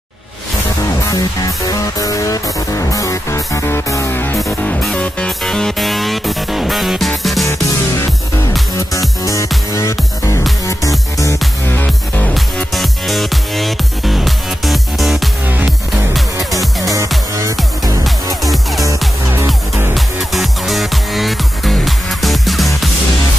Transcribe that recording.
(no speech)